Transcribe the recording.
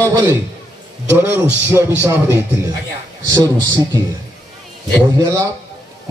ବୋଲି ଜଣେ ଋଷି ଅଭିଶାପ ଦେଇଥିଲେ। ସେ ଋଷି କିଏ? ବହି ହେଲା।